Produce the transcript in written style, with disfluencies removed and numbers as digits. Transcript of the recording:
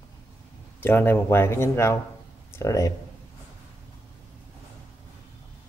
Cho đây một vài cái nhánh rau cho nó đẹp.